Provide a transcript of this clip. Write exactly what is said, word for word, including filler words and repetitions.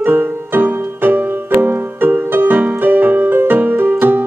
(no speech)